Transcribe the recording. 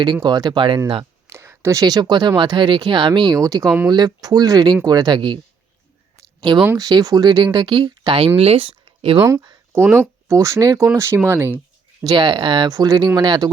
Reading করাতে পারেন না। তো সেসব কথা মাথায় রেখে আমি অতি কম মূল্যে ফুল রিডিং করে থাকি এবং সেই ফুল রিডিংটা কি টাইমলেস এবং কোনো প্রশ্নের কোনো সীমা নেই যে ফুল রিডিং মানে এতগুলো।